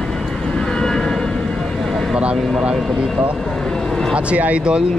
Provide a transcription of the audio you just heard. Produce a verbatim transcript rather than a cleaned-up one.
At maraming marami po dito. At si Idol.